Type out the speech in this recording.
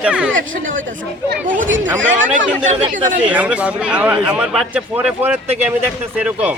আমরা অনেকদিন ধরে দেখতেছি, আমার বাচ্চা পরে পরের থেকে আমি দেখতেছি এরকম।